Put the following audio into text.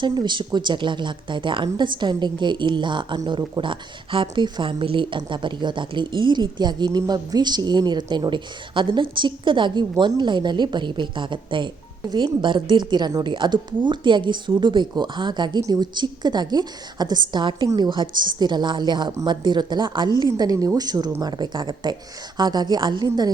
ಸಣ್ಣ ವಿಷಯಕ್ಕೂ ಜಗಳಗಳಾಗ್ತಾ ಇದೆ, ಅಂಡರ್ಸ್ಟ್ಯಾಂಡಿಂಗೇ ಇಲ್ಲ ಅನ್ನೋರು ಕೂಡ ಹ್ಯಾಪಿ ಫ್ಯಾಮಿಲಿ ಅಂತ ಬರೆಯೋದಾಗಲಿ, ಈ ರೀತಿಯಾಗಿ ನಿಮ್ಮ ವಿಶ್ ಏನಿರುತ್ತೆ ನೋಡಿ, ಅದನ್ನು ಚಿಕ್ಕದಾಗಿ ಒಂದು ಲೈನಲ್ಲಿ ಬರೀಬೇಕಾಗತ್ತೆ. ನೀವೇನು ಬರೆದಿರ್ತೀರ ನೋಡಿ, ಅದು ಪೂರ್ತಿಯಾಗಿ ಸುಡಬೇಕು. ಹಾಗಾಗಿ ನೀವು ಚಿಕ್ಕದಾಗಿ ಅದು ಸ್ಟಾರ್ಟಿಂಗ್ ನೀವು ಹಚ್ಚಿಸ್ತೀರಲ್ಲ, ಅಲ್ಲಿ ಮದ್ದಿರುತ್ತಲ್ಲ, ಅಲ್ಲಿಂದಲೇ ನೀವು ಶುರು ಮಾಡಬೇಕಾಗತ್ತೆ. ಹಾಗಾಗಿ ಅಲ್ಲಿಂದಲೇ.